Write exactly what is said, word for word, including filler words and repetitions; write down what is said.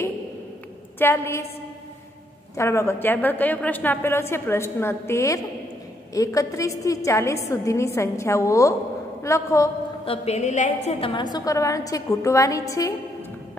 ચાલીસ. ચાલો બાળકો, ત્યારબાદ કયો પ્રશ્ન આપેલો છે? પ્રશ્ન તેર, એકત્રીસથી ચાલીસ સુધીની સંખ્યાઓ લખો. તો પહેલી લાઈન છે, તમારે શું કરવાનું છે? ઘૂંટવાની છે.